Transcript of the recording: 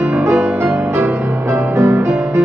(no speech)